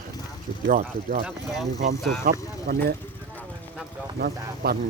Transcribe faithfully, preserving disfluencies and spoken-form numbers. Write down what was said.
สุดยอดสุดยอด มีความสุขครับวันนี้ นักปั่น